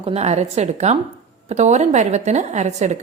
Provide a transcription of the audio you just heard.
നമുക്കൊന്ന് അരച്ചെടുക്കാം. അപ്പോൾ തോരൻ പരുവത്തിന് അരച്ചെടുക്കാം.